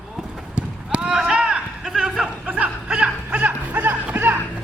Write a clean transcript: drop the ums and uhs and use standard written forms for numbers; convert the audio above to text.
가자! 됐어, 역습! 역습! 가자! 가자! 가자! 가자!